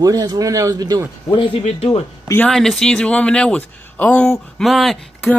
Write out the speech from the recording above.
What has Roman Edwards been doing? What has he been doing? Behind the scenes of Roman Edwards. Oh my God.